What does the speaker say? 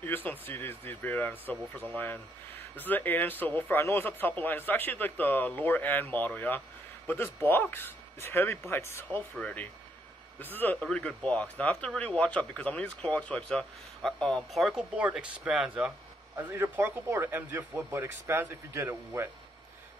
You just don't see these rear end subwoofers online. This is an 8-inch subwoofer. I know it's not the top of the line. It's actually like the lower end model, yeah. But this box is heavy by itself already. This is a really good box. Now I have to really watch out because I'm gonna use Clorox wipes, yeah. Particle board expands, yeah. Either particle board or MDF wood, but it expands if you get it wet.